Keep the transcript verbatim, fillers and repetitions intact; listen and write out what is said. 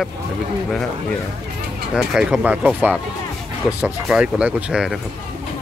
เดี๋ยวไปดูนะฮะเนี่ย นะใครเข้ามาก็ฝาก กด subscribe กดไลค์กดแชร์นะครับ